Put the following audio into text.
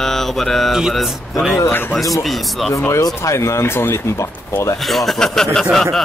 Og bare dra der og bare spise derfra. Du må jo tegne en sånn liten bart på dette, da, sånn at det blir sånn.